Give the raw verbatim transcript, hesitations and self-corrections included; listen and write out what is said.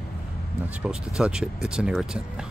I'm not supposed to touch it. It's an irritant.